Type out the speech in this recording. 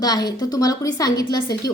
आहे. तर तुम्हाला कोणी सांगितलं असेल की.